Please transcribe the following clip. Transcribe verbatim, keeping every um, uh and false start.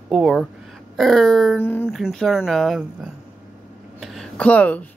or earn concern of. Closed.